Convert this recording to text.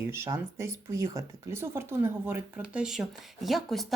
Шанс десь поїхати. Колесо фортуни говорить про те, що якось